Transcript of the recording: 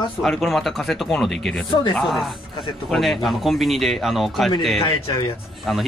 あれ、これまたカセットコンロでいけるやつ。そうです、そうです。カセットコンロ。これね、コンビニで、買って。買えちゃうやつ。